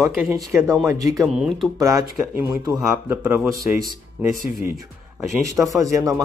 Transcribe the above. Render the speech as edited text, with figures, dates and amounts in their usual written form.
Só que a gente quer dar uma dica muito prática e muito rápida para vocês nesse vídeo. A gente está fazendo a